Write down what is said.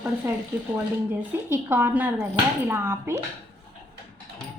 సైడ్కి ఫోల్డింగ్ చేసి ఈ కార్నర్ దగ్గర ఇలా ఆపి.